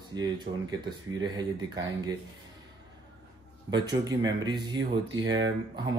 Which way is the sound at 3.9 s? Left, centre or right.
Centre.